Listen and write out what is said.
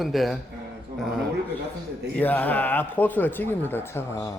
근데 좀 안 어울릴 것 같은데 되게. 이야, 포스가 죽입니다, 차가.